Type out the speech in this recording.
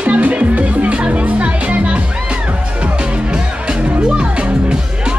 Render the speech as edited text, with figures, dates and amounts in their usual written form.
This is a style and a whoa.